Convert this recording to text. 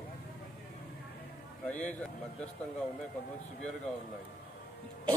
Triage మధ్యస్థంగా ఉన్నాయి, కొంతమంది సివియర్గా ఉన్నాయి.